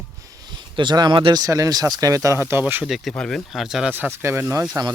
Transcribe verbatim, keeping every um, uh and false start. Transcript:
তো যারা আমাদের চ্যানেলের সাবস্ক্রাইবার তারা হয়তো অবশ্যই দেখতে পারবেন, আর যারা সাবস্ক্রাইবার নয় আমাদের।